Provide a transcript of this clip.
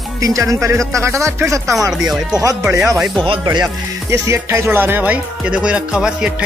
3-4 दिन पहले भी सत्ता काटा था, फिर सत्ता मार दिया भाई। बहुत बढ़िया भाई, बहुत बढ़िया। ये C28 उड़ा रहे हैं भाई, ये देखो ये रखा हुआ है C28।